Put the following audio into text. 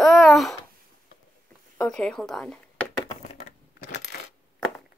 Ugh. Okay, hold on.